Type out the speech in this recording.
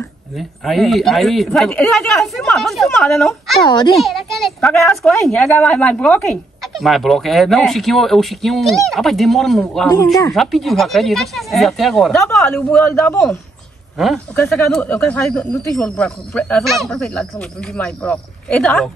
Né? Aí Ele vai filmar, pode filmar, né não? Pode. Pra ganhar as coisas, é ganhar mais bloco, hein? Mais bloco, é. Não, o Chiquinho. Rapaz, demora no. Já pediu, já acredita. E até agora. Dá bom, o buraco dá bom. Hã? Eu quero fazer no tijolo, buraco. Eu vou lá com o prefeito lá de São Luís, mais bloco. Ele dá.